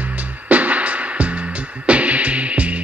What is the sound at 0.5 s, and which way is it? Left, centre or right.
Music, right.